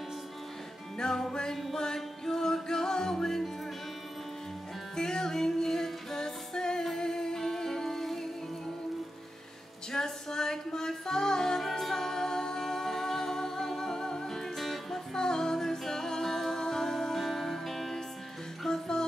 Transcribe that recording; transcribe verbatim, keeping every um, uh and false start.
Knowing what you're going through and feeling it the same. Just like my Father's eyes, my Father's eyes, my Father's.